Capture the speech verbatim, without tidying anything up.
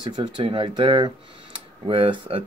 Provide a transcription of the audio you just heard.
C fifteen right there with a